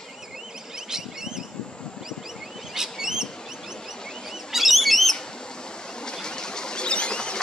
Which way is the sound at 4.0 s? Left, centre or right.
Centre.